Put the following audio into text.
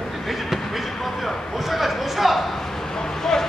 Necip, Necip Boşa kaç, boşa! Koş.